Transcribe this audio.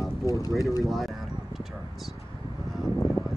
For greater reliability, adequate deterrence.